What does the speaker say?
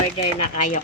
Order na kayo.